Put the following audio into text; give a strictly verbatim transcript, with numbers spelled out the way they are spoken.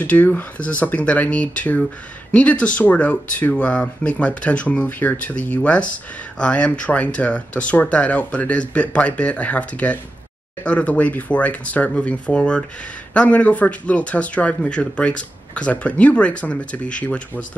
To do. This is something that I need to needed to sort out to uh, make my potential move here to the U S. I am trying to, to sort that out, but it is bit by bit. I have to get out of the way before I can start moving forward. Now I'm gonna go for a little test drive to make sure the brakes, because I put new brakes on the Mitsubishi, which was the